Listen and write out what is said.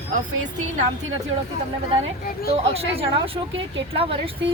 ફેસથી, નામથી નથી ઓળખતી તમને બધાને. તો અક્ષય, જણાવશો કે કેટલા વર્ષથી?